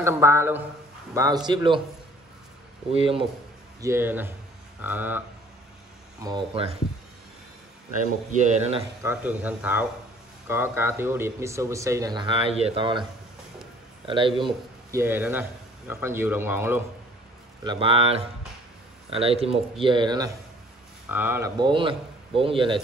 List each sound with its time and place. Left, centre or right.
0.0 s speech: centre
2.9 s speech: right
3.8 s speech: centre
6.2 s speech: centre
9.0 s speech: centre
14.0 s speech: centre
17.6 s speech: right